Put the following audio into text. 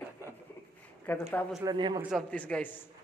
Katatapos lang niya mag-swab test, guys.